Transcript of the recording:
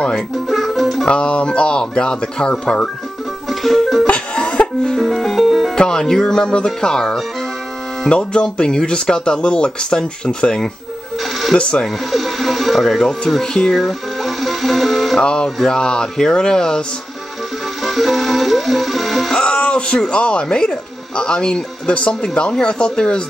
Point. Oh god, the car part. Come on, you remember the car. No jumping, you just got that little extension thing. This thing. Okay, go through here. Oh god, here it is. Oh shoot, oh, I made it! I mean, there's something down here? I thought there is.